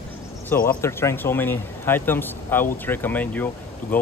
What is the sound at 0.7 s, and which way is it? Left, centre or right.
Speech, centre.